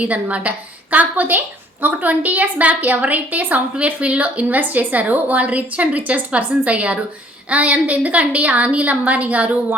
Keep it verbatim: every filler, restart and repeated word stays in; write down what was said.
అనమాట. కాకపోతే ఒక twenty years back ఎవరైతే సాఫ్ట్వేర్ ఫీల్డ్లో ఇన్వెస్ట్ చేశారో వాళ్ళు rich and richest persons అయ్యారు. ఆ, ఎంత ఎందుకండి, అనిల్ అంబానీ గారు.